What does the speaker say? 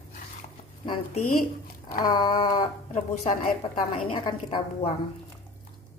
Nanti rebusan air pertama ini akan kita buang.